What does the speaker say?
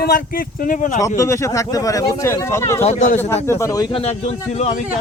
তোমার কিচ্ছু নেবো না। ছদ্মবেশে থাকতে পারে, বুঝছেন? ছদ্মবেশে থাকতে পারে। ওইখানে একজন ছিল, আমি।